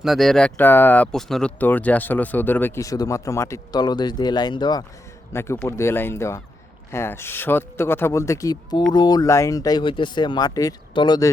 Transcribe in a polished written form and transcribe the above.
আপনাদের একটা প্রশ্নের উত্তর যে আসলে সৌদি আরবে কি শুধুমাত্র মাটির তলদেশ দিয়ে লাইন দেওয়া নাকি উপর দিয়ে লাইন দেওয়া? হ্যাঁ, সত্য কথা বলতে কি পুরো লাইনটাই হইতেছে মাটির তলদেশ।